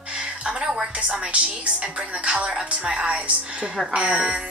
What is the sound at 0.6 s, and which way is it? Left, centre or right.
A woman's voice, right.